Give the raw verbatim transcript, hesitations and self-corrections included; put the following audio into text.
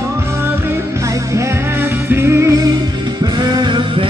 I can't be perfect.